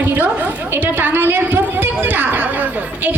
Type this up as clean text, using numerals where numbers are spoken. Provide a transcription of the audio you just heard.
Hero. এটা টাঙ্গাইলের প্রত্যেকটা।